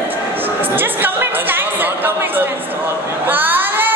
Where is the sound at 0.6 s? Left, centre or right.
Right.